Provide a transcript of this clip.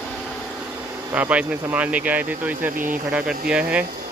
पापा इसमें सामान लेके आए थे तो इसे अभी यहीं खड़ा कर दिया है।